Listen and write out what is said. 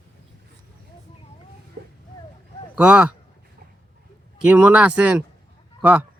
ক, কি মনে আছেন ক।